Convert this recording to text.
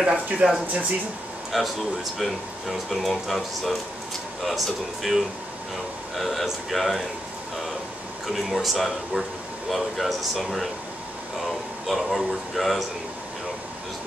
About the 2010 season? Absolutely. It's been a long time since I've stepped on the field, as a guy, and couldn't be more excited to work with a lot of the guys this summer, and a lot of hardworking guys, and there's